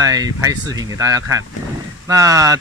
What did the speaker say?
拍视频给大家看。那。